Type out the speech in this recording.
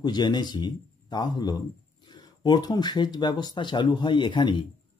জেনেছি তা হলো, প্রথম সেচ ব্যবস্থা চালু হয় এখানেই।